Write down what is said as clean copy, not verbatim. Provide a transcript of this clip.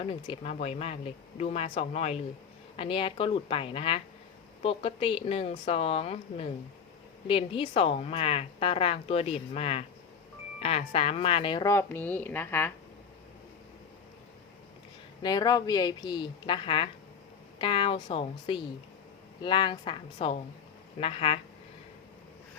17มาบ่อยมากเลย ดูมา2หน่อยเลย อันนี้แอดก็หลุดไปนะคะ ปกติ 1 2 1 เด่นที่ 2 มาตารางตัวเด่นมา3มาในรอบนี้นะคะ ในรอบ VIP นะคะ 9 2 4 ล่าง 3 2 นะคะ